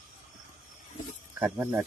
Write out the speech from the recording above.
คันวันอา